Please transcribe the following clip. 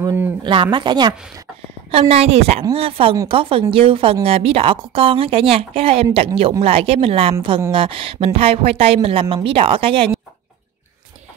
Mình làm á cả nhà. Hôm nay thì sẵn phần có phần dư phần bí đỏ của con á cả nhà, cái thôi em tận dụng lại cái mình làm phần mình thay khoai tây mình làm bằng bí đỏ cả nhà.